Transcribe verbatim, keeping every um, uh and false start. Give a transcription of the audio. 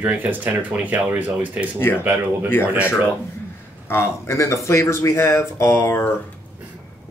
Drink has ten or twenty calories, always tastes a little Yeah. bit better, a little bit more Yeah, for sure. natural. Um, and then the flavors we have are.